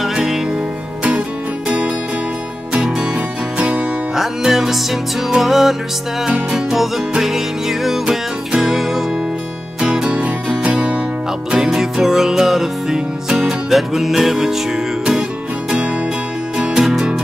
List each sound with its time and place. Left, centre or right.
0.1 s music: centre
2.7 s music: centre
4.1 s music: centre
9.8 s music: centre
11.5 s music: centre
16.5 s music: centre